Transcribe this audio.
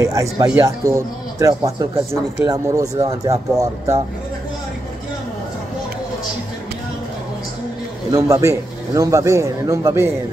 Hai sbagliato 3 o 4 occasioni clamorose davanti alla porta. E non va bene, non va bene, non va bene.